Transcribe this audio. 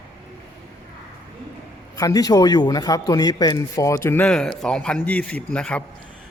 คันที่โชว์อยู่นะครับ ตัวนี้เป็น Fortuner 2020 นะครับ